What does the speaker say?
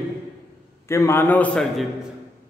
કે માનવ સર્જિત.